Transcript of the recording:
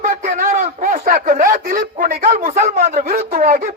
ಬಗ್ಗೆ ನಾನು ಪೋಸ್ಟ್ ಹಾಕಿದ್ರೆ ದಿಲೀಪ್ ಕುಣಿಗಲ್ ಮುಸಲ್ಮಾನರ ವಿರುದ್ಧವಾಗಿ.